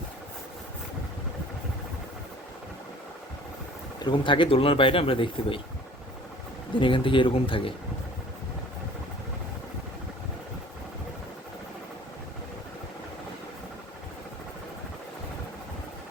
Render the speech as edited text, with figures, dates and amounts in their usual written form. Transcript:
এরকম থাকে দোলনার বাইরে আমরা দেখতে পাই। দেন এখান থেকে এরকম থাকে।